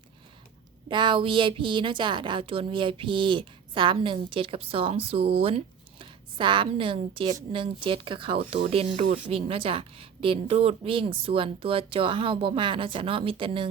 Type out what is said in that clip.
ดาว VIP เนาะจ้ะดาวโจร VIP 317 กับ 20 317 17ก็เข้าตัวเด่นรูดวิ่งเนาะจ้ะเด่นรูดวิ่งส่วนตัวเจาะเฮาบ่มาเนาะจ้ะเนาะมีแต่